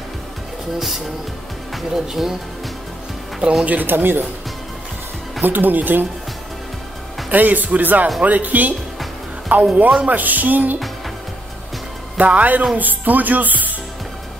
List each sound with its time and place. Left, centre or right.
0.7 s speech: centre
3.6 s speech: right
5.4 s speech: right
7.2 s speech: right
12.2 s speech: right